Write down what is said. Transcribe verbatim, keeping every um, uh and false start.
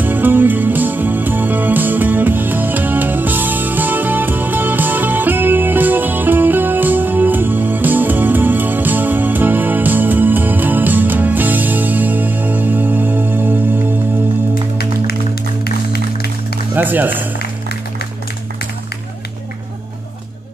Gracias.